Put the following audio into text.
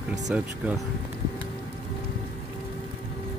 Kreseczkach.